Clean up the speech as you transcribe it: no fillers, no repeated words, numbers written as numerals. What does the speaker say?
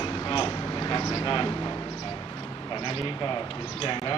ก็นะครับในด้านของ ก่อนหน้านี้ก็ชี้แจงแล้ว